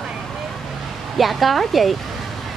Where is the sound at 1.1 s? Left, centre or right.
Centre.